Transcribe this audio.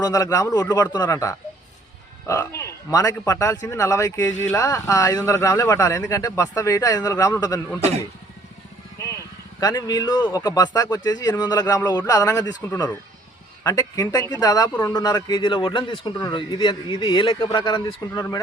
300 గ్రాములు వడ్లు పడుతున్నారంట. మనకి పట్టాల్సింది 40 కేజీల 500 గ్రాములే పట్టాలి. ఎందుకంటే బస్తా వెయిట్ 500 గ్రాములు ఉంటుంది. కానీ వీళ్ళు ఒక బస్తాకు వచ్చేసి 800 గ్రాముల వడ్లు అదనంగా తీసుకుంటున్నారు. అంటే కింటంకి దాదాపు 2.5 కేజీల వడ్లను తీసుకుంటున్నారు. ఇది ఏ లెక్క ప్రకారం తీసుకుంటున్నారు మేడం?